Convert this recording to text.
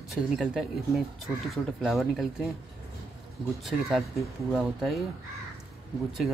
अच्छे से निकलता है। इसमें छोटे छोटे फ्लावर निकलते हैं, गुच्छे के साथ पूरा होता है ये गुच्छे के।